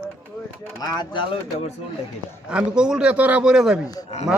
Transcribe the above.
মাছ জালো উঠে পড়ছে উল্টে। আমি কই উল্টে তোরা পড়ে যাবি।